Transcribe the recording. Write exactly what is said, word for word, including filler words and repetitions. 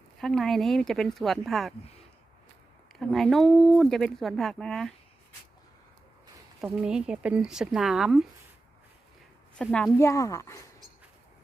ข้างในนี้จะเป็นสวนผัก ข้างในนู่นจะเป็นสวนผักนะคะ ตรงนี้จะเป็นสนาม สนามหญ้า